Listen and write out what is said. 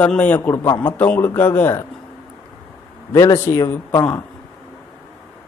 தன்மையை கொடுப்பான், மற்றவங்களுக்காக வேலை செய்ய வைப்பான்.